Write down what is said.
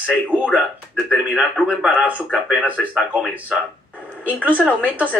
Segura de terminar un embarazo que apenas está comenzando. Incluso el aumento se